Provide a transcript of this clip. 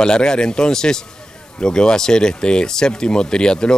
Alargar entonces lo que va a ser este séptimo triatlón.